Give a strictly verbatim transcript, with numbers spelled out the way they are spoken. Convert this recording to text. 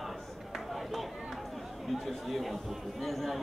Biće s lijevom tu. Ne znam.